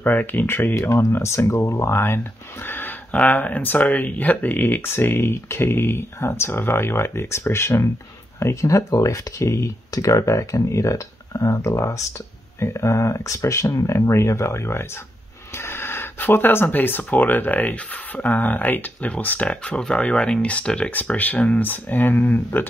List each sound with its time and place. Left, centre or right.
0.0 s speech: left
8.4 s speech: left; by 20.9 s centre
20.9 s speech: left